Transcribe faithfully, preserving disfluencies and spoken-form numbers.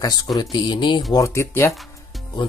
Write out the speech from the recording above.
Security ini worth it ya.